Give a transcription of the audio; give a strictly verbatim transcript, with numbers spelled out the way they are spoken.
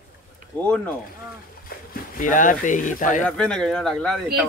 Uno. Tírate, hijita. Valió la pena que viniera la Gladys.